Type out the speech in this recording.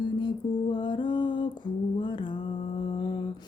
은혜 구하라 구하라.